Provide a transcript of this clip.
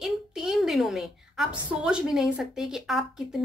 इन 3 दिनों में आप सोच भी नहीं सकते कि आप कितना।